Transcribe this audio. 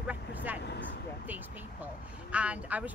Represent these people, and I was.